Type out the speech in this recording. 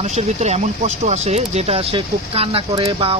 মানুষের ভিতরে এমন কষ্ট আসে যেটা সে খুব কান্না করে বা।